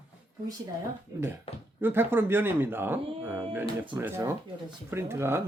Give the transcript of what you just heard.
보이시나요? 네. 이건 100% 면입니다. 면 제품에서 이런 식으로. 프린트가.